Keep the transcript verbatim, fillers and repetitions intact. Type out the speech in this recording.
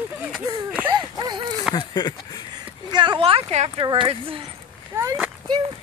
You gotta walk afterwards. One, two.